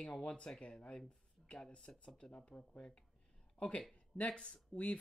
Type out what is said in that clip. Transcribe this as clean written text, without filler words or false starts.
Hang on one second. I've got to set something up real quick. Okay, next we've